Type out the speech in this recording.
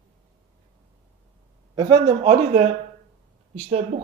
Efendim Ali de işte bu